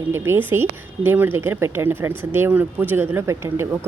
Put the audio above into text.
వేసి దేవుడి దగ్గర పెట్టండి ఫ్రెండ్స్. దేవుడి పూజ గదిలో పెట్టండి. ఒక